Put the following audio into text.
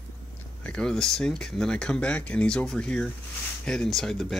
I go to the sink, and then I come back, and he's over here, head inside the bag.